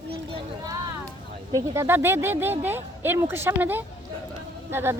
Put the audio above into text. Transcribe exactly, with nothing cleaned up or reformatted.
দেখি দাদা, দে দে দে দে, এর মুখের সামনে দে দাদা।